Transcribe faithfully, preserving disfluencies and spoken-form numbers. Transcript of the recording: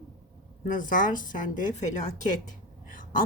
Nazar sende felaket.